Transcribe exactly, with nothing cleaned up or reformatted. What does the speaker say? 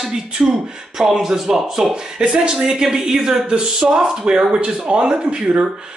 Be two problems as well. So essentially it can be either the software, which is on the computer,